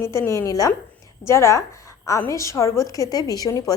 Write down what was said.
নিয়ে নিলাম। যারা আমের শরবত খেতে ভীষণই।